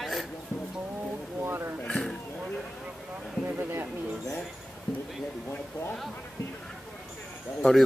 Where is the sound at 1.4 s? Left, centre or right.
Right.